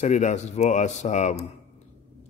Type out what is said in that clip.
It as well as.